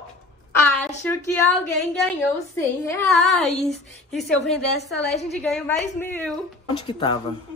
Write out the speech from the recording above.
Acho que alguém ganhou R$ 100. E se eu vender essa Legend, ganho mais 1.000. Onde que tava?